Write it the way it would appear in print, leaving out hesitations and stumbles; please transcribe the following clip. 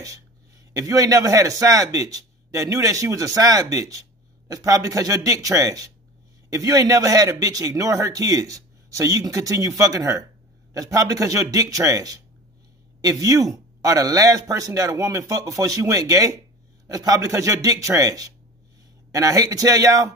If you ain't never had a side bitch that knew that she was a side bitch, that's probably because your dick trash. If you ain't never had a bitch ignore her kids so you can continue fucking her, that's probably because your dick trash. If you are the last person that a woman fucked before she went gay, that's probably because your dick trash. And I hate to tell y'all,